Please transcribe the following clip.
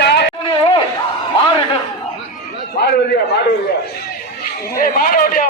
மாடு மாடு வருதியா, மாடு வருதியா? ஏய், மாடு ஓட்டியா?